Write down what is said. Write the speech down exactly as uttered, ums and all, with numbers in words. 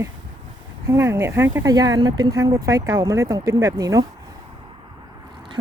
ข้างล่างเนี่ยทางจักรยานมันเป็นทางรถไฟเก่ามันเลยต้องเป็นแบบนี้เนาะ